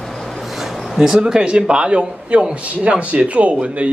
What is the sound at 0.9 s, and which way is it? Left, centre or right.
A man's voice, centre.